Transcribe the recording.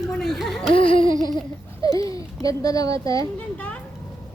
Mo na yan. Ganda na ba, te? Ang ganda.